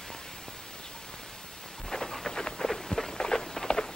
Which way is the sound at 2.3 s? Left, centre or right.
Left.